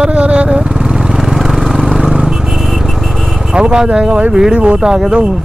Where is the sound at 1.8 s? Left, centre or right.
Centre.